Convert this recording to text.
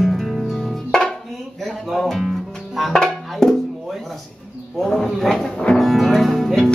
No, ahí mismo es. Ahora sí. Pon esta.